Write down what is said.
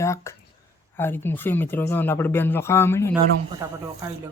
શાક આ રીતનું છે મિત્રો. જો, અને આપણે બેન જો ખાવા માંડી ને હું ફટાફટ ખાઈ લઉં.